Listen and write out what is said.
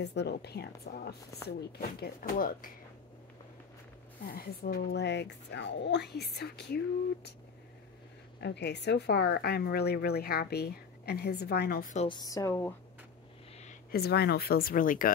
His little pants off so we can get a look at his little legs. Oh, he's so cute. Okay, so far I'm really, really happy. And his vinyl feels really good.